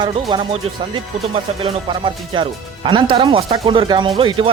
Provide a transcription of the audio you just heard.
వనమోజు సందీప్ కుటుంబ సభ్యులను పరామర్శించారు. అనంతరం వస్తాకొండూరు గ్రామంలో ఇటీవల